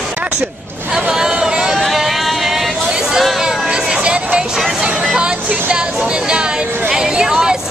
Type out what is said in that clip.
Action! Hello, this is Animation Supercon 2009, and you missed